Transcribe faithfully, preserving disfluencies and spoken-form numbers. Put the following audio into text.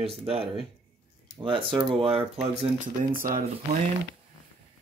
Here's the battery. Well, that servo wire plugs into the inside of the plane.